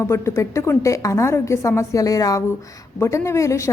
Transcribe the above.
బొట్టు పెట్టుకుంటే అనారోగ్య సమస్యలే రావు. బొటనవేలు.